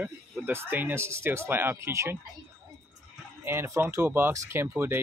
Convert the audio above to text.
with the stainless steel slide out kitchen. And front toolbox can put a